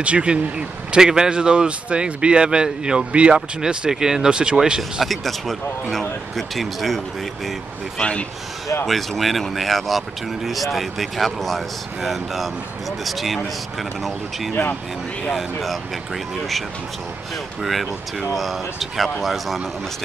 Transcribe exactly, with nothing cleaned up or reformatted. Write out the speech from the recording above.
You can take advantage of those things, be you know, be opportunistic in those situations. I think that's what you know good teams do. They they, they find ways to win, and when they have opportunities, they, they capitalize. And um, this team is kind of an older team, and, and, and uh, we got great leadership, and so we were able to uh, to capitalize on a mistake.